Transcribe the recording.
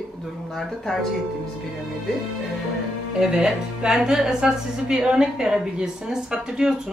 Durumlarda tercih ettiğimiz bir remedi. Evet, ben de esas size bir örnek verebilirsiniz. Hatırlıyorsunuz.